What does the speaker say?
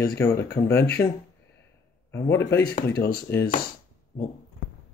Years ago at a convention, and what it basically does is, well,